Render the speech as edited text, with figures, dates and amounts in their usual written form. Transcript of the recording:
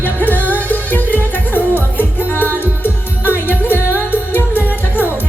อย่าเพลอยังเรือจะเข้าแข่งขัน อายอย่าเพลอยังเรือจะเข้าแข่